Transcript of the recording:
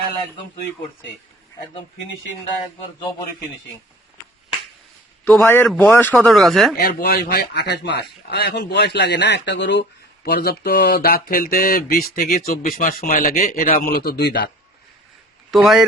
একদম চুই পড়ছে, একদম ফিনিশিংটা একবার জবরি ফিনিশিং। তো ভাই এর বয়স কত আছে? এর বয়স ভাই 28 মাস। আর এখন বয়স লাগে না, একটা গরু পর্যাপ্ত দাঁত ফেলতে 20 থেকে 24 মাস সময় লাগে। এটা মূলত দুই দাঁত। তো ভাই।